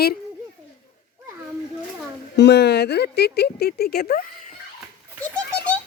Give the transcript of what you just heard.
માં તો T T T T કેતો.